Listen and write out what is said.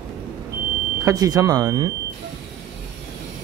开启车门。